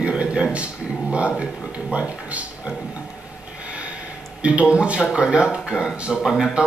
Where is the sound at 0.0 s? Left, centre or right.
Right.